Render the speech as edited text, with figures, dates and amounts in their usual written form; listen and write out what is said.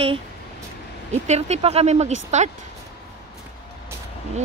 8:30 pa kami mag-start.